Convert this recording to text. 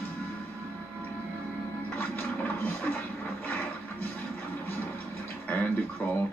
And to crawl.